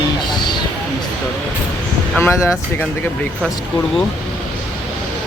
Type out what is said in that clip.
আমরা জাস্ট এখান থেকে ব্রেকফাস্ট করব।